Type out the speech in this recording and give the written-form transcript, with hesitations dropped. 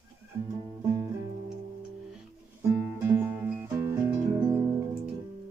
(no speech)